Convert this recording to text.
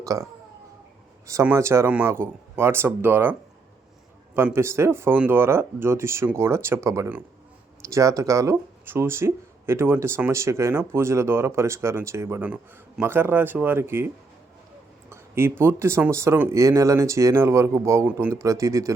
యొక్క సమాచారం మాకు వాట్సాప్ ద్వారా పంపిస్తే ఫోన్ ద్వారా జ్యోతిష్యం కూడా చెప్పబడును. జాతకాలు చూసి ఎటువంటి సమస్యకైనా పూజల ద్వారా పరిష్కారం చేయబడును. మకర రాశి వారికి ఈ పూర్తి సంవత్సరం ఏ నెల నుంచి ఏ నెల వరకు బాగుంటుంది ప్రతిదీ.